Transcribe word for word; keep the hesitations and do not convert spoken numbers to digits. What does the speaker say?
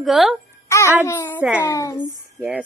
Google AdSense. Yes.